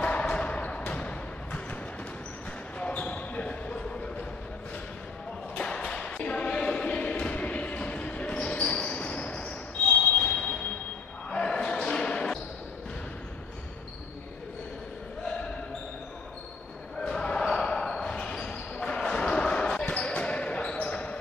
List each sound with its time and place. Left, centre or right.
0.0 s a sound: left
0.4 s music: left
2.8 s basketball bounce: left
5.6 s choir: centre
9.9 s basketball bounce: left
17.0 s basketball bounce: centre